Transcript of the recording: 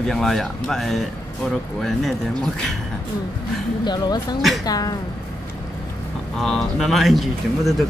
Việc là vậy, vậy ô tô của này thì mua cả. Ừ, cho lúa sáng mua cả. Nó nói anh chị chúng tôi.